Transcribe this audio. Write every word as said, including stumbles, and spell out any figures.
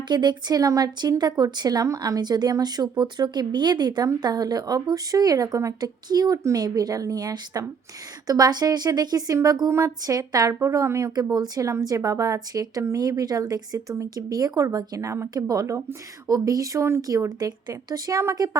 কে দেখছিলাম আর চিন্তা করছিলাম, আমি যদি আমার সুপুত্রকে বিয়ে দিতাম তাহলে অবশ্যই এরকম একটা কিউট মেয়ে বিড়াল নিয়ে আসতাম। তো বাসায় এসে দেখি সিম্বা ঘুমাচ্ছে, তারপরও আমি ওকে বলছিলাম যে বাবা আজকে একটা মেয়ে বিড়াল দেখছি, তুমি কি বিয়ে করবা কিনা আমাকে বলো, ও ভীষণ কিউট দেখতে। তো সে আমাকে।